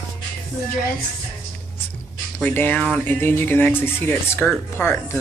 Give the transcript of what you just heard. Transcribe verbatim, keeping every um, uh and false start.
The dress. Way down, and then you can actually see that skirt part, the